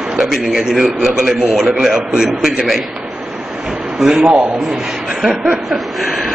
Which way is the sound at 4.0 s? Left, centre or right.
Centre.